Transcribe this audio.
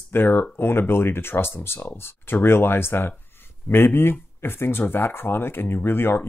Their own ability to trust themselves, to realize that maybe if things are that chronic and you really are